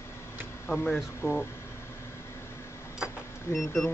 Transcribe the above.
अब मैं इसको क्लीन करूँगा।